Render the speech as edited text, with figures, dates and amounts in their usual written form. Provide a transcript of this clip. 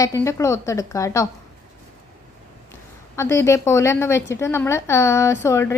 സാറ്റിന്റെ cloth എടുക്കുക കേട്ടോ. അത് ഇതേപോലെ ഒന്ന് വെച്ചിട്ട് നമ്മൾ സോൾഡർ.